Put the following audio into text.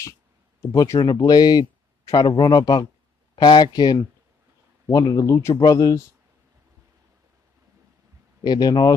The Butcher and the Blade try to run up on Pac and one of the Lucha Brothers. And then all of